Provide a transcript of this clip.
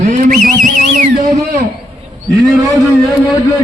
మేము గొప్ప వాళ్ళం కాదు. ఈ రోజు ఏ ఓట్లు.